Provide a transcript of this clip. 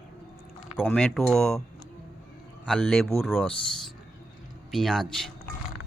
Tomato আর লেবুর রস, পেঁয়াজ।